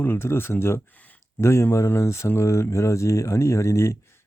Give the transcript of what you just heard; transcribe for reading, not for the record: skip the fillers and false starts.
들었은즉 너희 말하는 성을 멸하지 아니하리니.